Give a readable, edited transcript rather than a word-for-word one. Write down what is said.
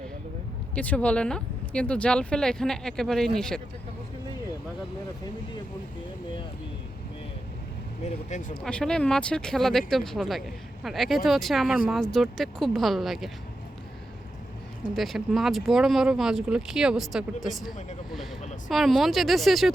কিছু বলে না, কিন্তু জাল ফেলা এখানে একেবারেই নিষেধ। मुश्किल नहीं है, मगर मेरा फैमिली है बोल के मैं अभी मैं मेरे को टेंशन। আসলে মাছের খেলা দেখতে ভালো লাগে, আর একে তো হচ্ছে আমার মাছ ধরতে খুব ভালো লাগে। দেখেন মাছ, বড় বড় মাছগুলো কি অবস্থা করতেছে। আমার মন চেতেছে।